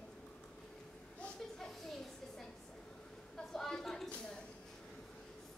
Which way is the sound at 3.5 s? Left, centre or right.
Centre.